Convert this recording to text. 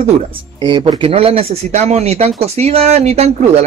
Verduras, porque no las necesitamos ni tan cocida ni tan cruda.